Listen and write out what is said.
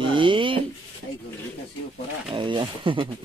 Ay, ya.